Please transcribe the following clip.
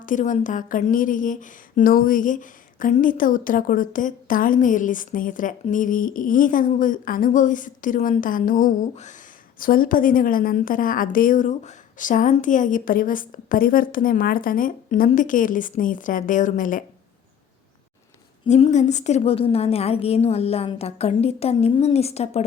ಹಾಕ್ತಿರುವಂತಹ ಕಣ್ಣೀರಿಗೆ, ನೋವಿಗೆ ಖಂಡಿತ ಉತ್ತರ ಕೊಡುತ್ತೆ. ತಾಳ್ಮೆ ಇರಲಿ ಸ್ನೇಹಿತರೆ. ನೀವು ಈಗ ಅನುಭವಿಸುತ್ತಿರುವಂತಹ ನೋವು ಸ್ವಲ್ಪ ದಿನಗಳ ನಂತರ ಆ ದೇವರು ಶಾಂತಿಯಾಗಿ ಪರಿವರ್ತನೆ ಮಾಡ್ತಾನೆ. ನಂಬಿಕೆ ಇರಲಿ ಸ್ನೇಹಿತರೆ ಆ ದೇವ್ರ ಮೇಲೆ. ನಿಮ್ಗೆ ಅನಿಸ್ತಿರ್ಬೋದು ನಾನು ಯಾರಿಗೇನು ಅಲ್ಲ ಅಂತ. ಖಂಡಿತ ನಿಮ್ಮನ್ನು ಇಷ್ಟಪಡೋ.